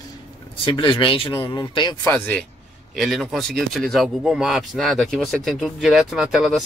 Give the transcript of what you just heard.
Simplesmente não tem o que fazer. Ele não conseguiu utilizar o Google Maps, nada. Aqui você tem tudo direto na tela da